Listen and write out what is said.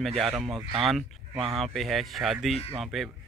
मैं जा रहा हूँ मुल्तान, वहाँ पे है शादी, वहाँ पे।